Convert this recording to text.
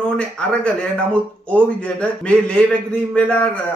ඕනේ අරගලය. නමුත් ඕ විදියට මේ ලේ වැගිරීම වෙලා.